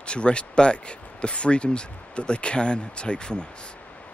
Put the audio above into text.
To wrest back the freedoms that they can take from us.